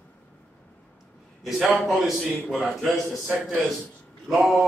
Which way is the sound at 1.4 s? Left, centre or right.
Centre.